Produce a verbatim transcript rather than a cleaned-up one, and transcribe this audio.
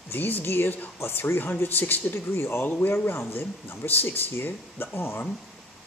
These gears are three hundred sixty degree all the way around them. Number six here, the arm.